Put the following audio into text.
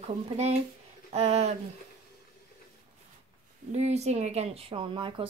Company. Losing against Shawn Michaels.